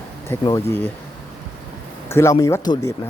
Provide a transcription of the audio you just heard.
เทคโนโลยี คือเรามีวัตถุดิบนะ